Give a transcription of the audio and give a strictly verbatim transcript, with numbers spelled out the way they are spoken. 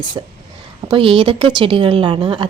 അപ്പോൾ ഏതൊക്കെ ചെടികളിലാണ്?